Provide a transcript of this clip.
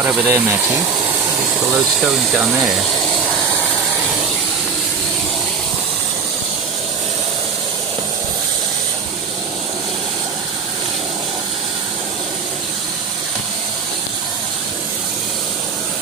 Over there, Matthew. Look at all those stones down there.